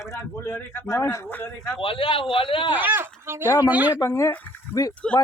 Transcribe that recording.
ไปด้านหัวเรือนี่ครับไปด้านหัวเรือนี่ครับ หัวเรือหัวเรือ แก้วมางี้มางี้วิว่าย